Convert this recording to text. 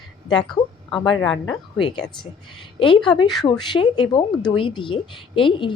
দেখো আমার রান্না হয়ে গেছে। এইভাবে সর্ষে এবং দই দিয়ে এই।